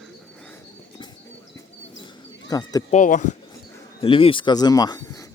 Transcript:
Така типова львівська зима.